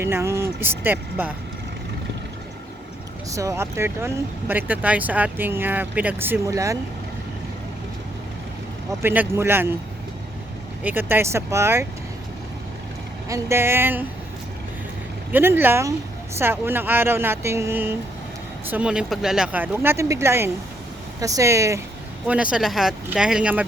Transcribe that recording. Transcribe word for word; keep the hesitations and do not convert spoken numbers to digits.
Ng step ba. So after doon, balik na tayo sa ating ah, pinagsimulan o pinagmulan. Ikot tayo sa park. And then, ganun lang sa unang araw nating sa muling paglalakad. Huwag natin biglain. Kasi una sa lahat, dahil nga.